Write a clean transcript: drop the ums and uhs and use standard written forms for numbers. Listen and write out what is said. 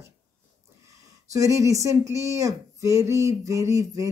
So very recently, a very, very, very